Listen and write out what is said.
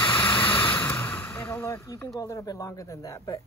It'll look, you can go a little bit longer than that, but